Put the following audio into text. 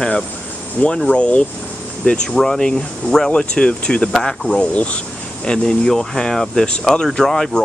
Have one roll that's running relative to the back rolls, and then you'll have this other drive roll.